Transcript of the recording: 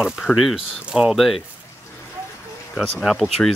To produce all day. Got some apple trees.